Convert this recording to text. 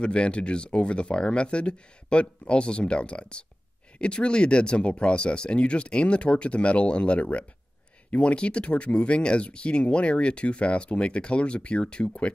Advantages over the fire method, but also some downsides. It's really a dead simple process, and you just aim the torch at the metal and let it rip. You want to keep the torch moving, as heating one area too fast will make the colors appear too quick.